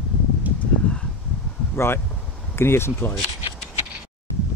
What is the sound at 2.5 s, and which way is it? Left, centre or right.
Speech, left.